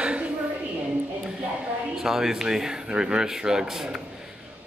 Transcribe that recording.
So obviously the reverse shrugs.